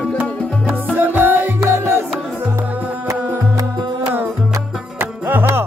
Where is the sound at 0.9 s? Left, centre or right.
Right.